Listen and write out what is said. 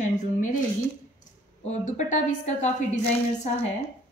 शैंटून में रहेगी और दुपट्टा भी इसका काफी डिजाइनर सा है।